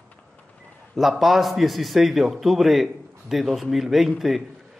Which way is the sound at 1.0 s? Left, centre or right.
Centre.